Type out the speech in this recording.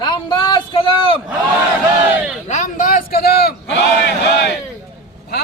Ramdas Kadam, Ramdas Kadam.